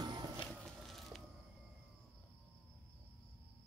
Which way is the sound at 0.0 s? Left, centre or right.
Centre.